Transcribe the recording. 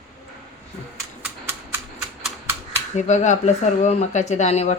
हे बघा, आपलं सर्व मकाचे दाणे.